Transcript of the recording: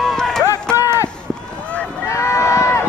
Back, back!